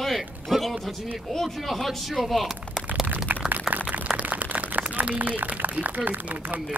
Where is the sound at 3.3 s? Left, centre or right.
Right.